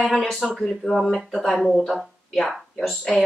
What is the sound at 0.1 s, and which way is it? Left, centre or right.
Speech, centre.